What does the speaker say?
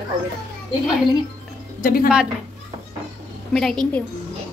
एक बार मिलेंगे जब भी बाद में। मैं डाइटिंग पे हूँ।